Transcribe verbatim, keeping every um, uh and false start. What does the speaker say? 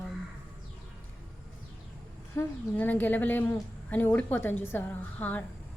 మనం గెలవలేము అని ఓడిపోతాం చూసారా.